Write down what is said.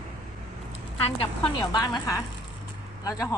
ทานกับข้าวเหนียวบ้างนะคะ เราจะห่อ